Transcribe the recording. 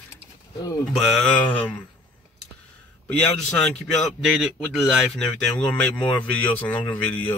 But yeah, I'm just trying to keep you updated with the life and everything. We're gonna make more videos and longer videos.